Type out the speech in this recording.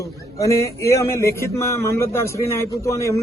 અને એ અમે લેખિતમાં મામલતદારશ્રીને આપ્યું હતું અને એમને.